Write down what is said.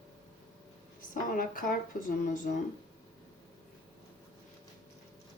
Sonra karpuzumuzun.